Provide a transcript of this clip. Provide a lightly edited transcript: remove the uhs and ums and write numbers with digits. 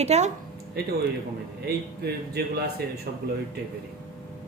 এটা? এটা ওই রকমের, এই যেগুলো আছে সবগুলো ওই টাইপেরই।